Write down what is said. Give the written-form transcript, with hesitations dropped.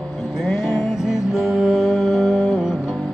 Pensies love.